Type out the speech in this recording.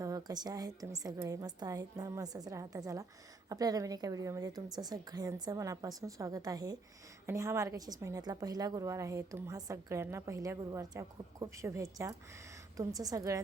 कसे आहेत तुम्ही सगळे? मस्त आहेत ना? मस्तच राहता. चला, आपल्या नवीन एका व्हिडिओमध्ये तुमचं सगळ्यांचं मनापासून स्वागत आहे. आणि हा मार्गशीर्ष महिन्यातला पहिला गुरुवार आहे. तुम्हा सगळ्यांना पहिल्या गुरुवारच्या खूप खूप शुभेच्छा. तुमचं सगळ्यांचं.